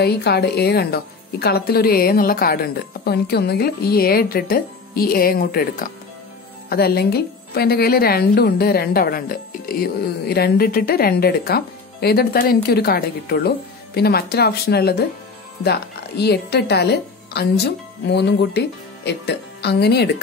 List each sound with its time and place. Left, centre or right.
0.0 s a woman's voice: left